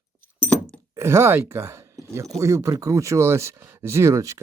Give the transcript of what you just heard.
гайка, якою прикручувалась зірочка.